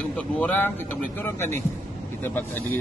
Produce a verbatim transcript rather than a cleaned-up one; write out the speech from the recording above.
Untuk dua orang kita boleh turunkan ni. Kita pakai.